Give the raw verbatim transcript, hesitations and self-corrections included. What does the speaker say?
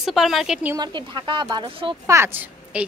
Super market, new market, Dhaka বারোশো পাঁচ। এই।